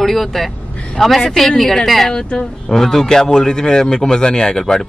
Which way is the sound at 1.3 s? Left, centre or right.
Centre.